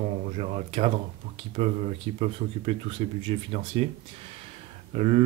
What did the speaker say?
En général cadres qui peuvent s'occuper de tous ces budgets financiers.